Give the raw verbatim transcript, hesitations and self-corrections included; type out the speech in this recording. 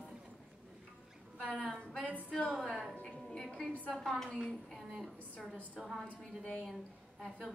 But um, but it still uh, it, it creeps up on me, and it sort of still haunts me today, and I feel.